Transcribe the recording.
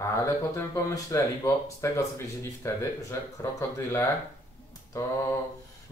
Ale potem pomyśleli, bo z tego co wiedzieli wtedy, że krokodyle to